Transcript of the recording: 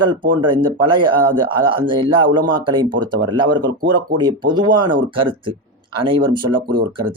போன்ற இந்த பழைய அந்த எல்லா உலமாக்களையும் பொறுத்தவரையில் அவர்கள் கூறக்கூடிய பொதுவான ஒரு கருத்து, அனைவரும் சொல்லக்கூடிய ஒரு கருத்து.